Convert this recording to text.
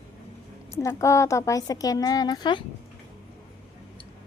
แล้วก็ต่อไปสแกนหน้านะคะ